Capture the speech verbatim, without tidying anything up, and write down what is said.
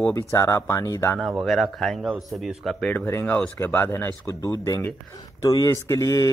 वो भी चारा पानी दाना वगैरह खाएंगा, उससे भी उसका पेट भरेगा। उसके बाद है ना इसको दूध देंगे। तो ये इसके लिए।